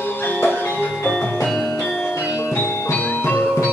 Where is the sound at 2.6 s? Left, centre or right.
Left.